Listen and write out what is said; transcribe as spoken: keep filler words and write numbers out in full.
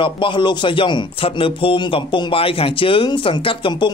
របស់លោកសាយ៉ុង ស្ថិតនៅភូមិកំពង់បាយខាងជើង សង្កាត់កំពង់